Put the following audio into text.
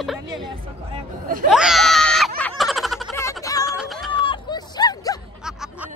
Ali, né?